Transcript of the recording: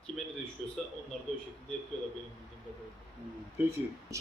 Kime ne düşüyorsa onlar da o şekilde yapıyorlar benim bildiğim kadarıyla. Peki.